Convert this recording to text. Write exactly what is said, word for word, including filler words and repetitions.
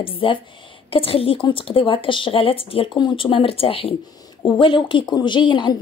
بزاف، كتخليكم تقضيو هكا الشغالات ديالكم وأنتم مرتاحين، ولو كيكونوا جايين عند.